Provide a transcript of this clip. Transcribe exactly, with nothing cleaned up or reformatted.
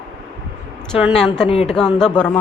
చూడండి ఎంత నీట్గా ఉందో బుర్రమ.